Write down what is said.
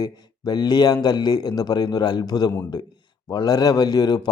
വെള്ളിയാങ്കല്ല് എന്ന് പറയുന്നൊരു അത്ഭുതമുണ്ട്. വളരെ വലിയൊരു.